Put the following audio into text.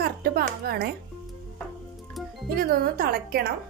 Correct പാകമാണേ. ഇനി ഇതൊന്ന് തിളയ്ക്കണം.